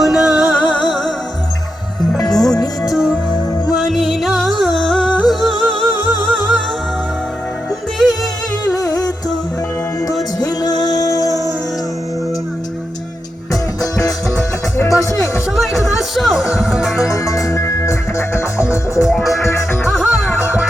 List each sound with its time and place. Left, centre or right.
0.0 s music: centre
2.3 s music: centre
6.1 s music: right
8.7 s music: left
10.4 s music: left
14.8 s music: left
15.5 s music: centre
17.1 s music: left
19.1 s music: centre